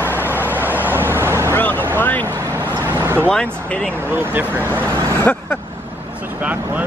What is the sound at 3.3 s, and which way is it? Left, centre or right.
Speech, centre.